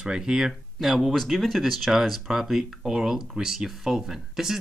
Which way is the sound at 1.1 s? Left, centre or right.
Centre.